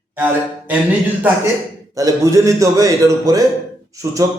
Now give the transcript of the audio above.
আর এমনি যদি থাকে তাহলে বুঝে নিতে হবে এটার উপরে সূচক।